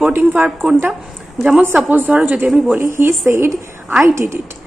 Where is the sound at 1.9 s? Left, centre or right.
Right.